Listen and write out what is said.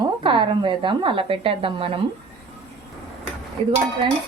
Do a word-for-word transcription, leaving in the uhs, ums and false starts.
కారం వేద్దాం, అలా పెట్టేద్దాం మనం. ఇదిగోండి ఫ్రెండ్స్.